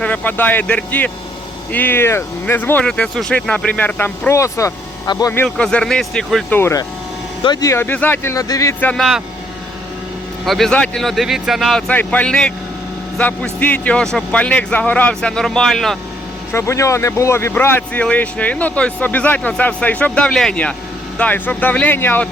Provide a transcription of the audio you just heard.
Випадає дерті і не зможете сушити, наприклад, там просо або мілкозернисті культури. Тоді обов'язково дивіться на цей пальник, запустіть його, щоб пальник загорався нормально, щоб у нього не було вібрації лишньої. Ну, тобто обов'язково це все, і щоб давлення. Да, і щоб давлення.